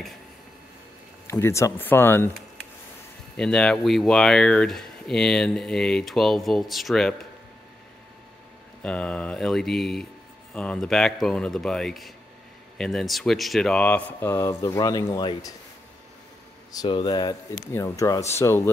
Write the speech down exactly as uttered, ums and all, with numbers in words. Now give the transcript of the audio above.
We did something fun in that we wired in a twelve volt strip, uh, L E D on the backbone of the bike, and then switched it off of the running light so that it, you know, draws so little.